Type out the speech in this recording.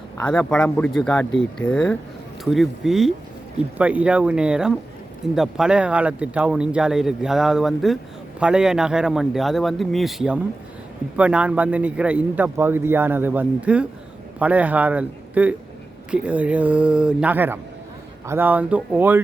அதை படம் பிடிச்சி காட்டிட்டு திருப்பி இப்போ இரவு நேரம் இந்த பழைய காலத்து டவுன் இஞ்சால இருக்குது. அதாவது வந்து பழைய நகரம் உண்டு, அது வந்து மியூசியம். இப்போ நான் வந்து நிற்கிற இந்த பகுதியானது வந்து பழைய காலத்து நகரம், அதாவது வந்து.